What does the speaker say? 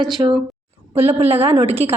పుల్ల పుల్లగా నోటికి.